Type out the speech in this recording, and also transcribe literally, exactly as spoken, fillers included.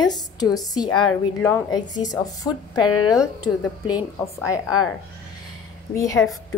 To C R with long axis of foot parallel to the plane of I R. We have to.